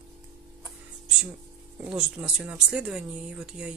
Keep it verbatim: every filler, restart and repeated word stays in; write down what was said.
В общем, ложат у нас ее на обследование, и вот я.